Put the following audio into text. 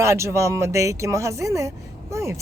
Раджу вам деякі магазини. Ну і